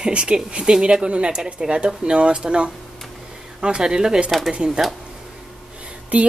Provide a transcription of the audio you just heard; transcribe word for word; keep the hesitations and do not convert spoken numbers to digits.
Es que te mira con una cara este gato. No, esto no. Vamos a abrir lo que está precintado. Tío.